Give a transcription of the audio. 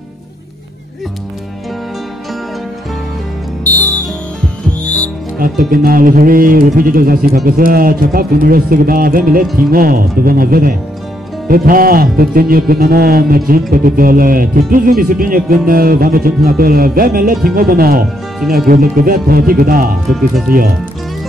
Katü künao lü shiri referee judge zasi khaküsü, chepha kümüre sü küba Vemele Thingo, püvono vede. Tütha, tütse 2000 mo mechü pütütü le, Thipüzumi Sükrünye künü va mechü thüna tole, Vemele Thingo bono, senior group lü küve tho thi küta, pü küsasüyo.